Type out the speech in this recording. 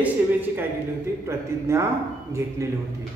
सेवेची काय केली होती? प्रतिज्ञा घेतलेली होती.